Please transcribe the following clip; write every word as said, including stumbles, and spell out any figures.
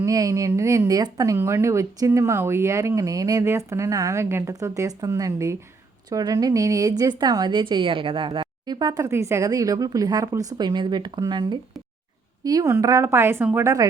అన్నీ అయినాయండి. నేను తీస్తాను ఇంకోండి, వచ్చింది మా ఒయ్యారి, ఇంక నేనే తీస్తానని ఆమె గంటతో తీస్తుందండి. చూడండి, నేను ఏది చేస్తే ఆమె అదే చెయ్యాలి కదా. ఈ పాత్ర తీసా కదా, ఈ లోపల పులిహార పులుసు పొయ్యి మీద పెట్టుకున్నాండి. ఈ ఉండ్రాళ్ళ పాయసం కూడా రెడీ.